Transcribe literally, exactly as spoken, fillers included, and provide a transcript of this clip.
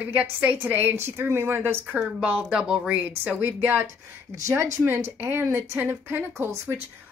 We got to say today, and she threw me one of those curveball double reads. So we've got Judgment and the Ten of Pentacles, which